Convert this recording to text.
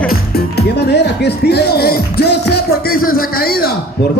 ¡Qué manera, qué estilo! Yo sé por qué hizo esa caída. ¿Por